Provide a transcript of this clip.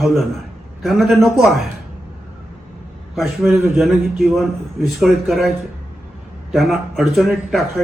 भावलं नाही, त्यांना ते नको आहे. काश्मीरचं जनजीवन विस्कळीत करायचं, त्यांना अडचणीत टाकायचं.